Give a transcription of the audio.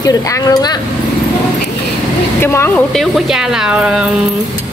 Chưa được ăn luôn á. Cái món hủ tiếu của cha là.